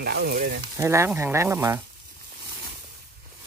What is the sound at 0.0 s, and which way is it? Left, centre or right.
Speech, right.